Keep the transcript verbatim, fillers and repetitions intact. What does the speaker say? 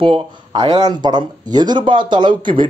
இப்போது அயலான் படம் எதிர்பார்த்த அளவுக்கு.